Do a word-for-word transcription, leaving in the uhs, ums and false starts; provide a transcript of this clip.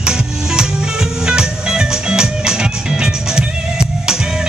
(no speech)